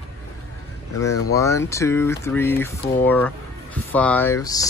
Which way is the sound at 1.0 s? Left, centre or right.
Centre.